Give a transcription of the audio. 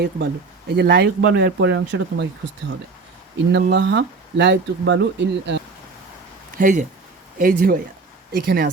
ইউকবালু, এই যে লা ইউকবালু এর পরের অংশটা তোমাকে খুঁজতে হবে। ইন্নাল্লাহা লা ইউকবালু এই যে ভাইয়া এখানে।